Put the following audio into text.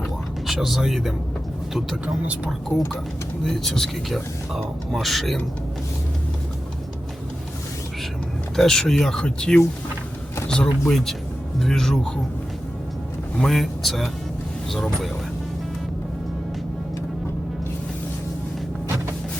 Зараз заїдемо. Тут така у нас парковка. Дивіться, скільки машин. В общем, те, що я хотів зробити двіжуху, ми це зробили.